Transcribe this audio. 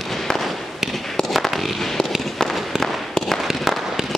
(no speech)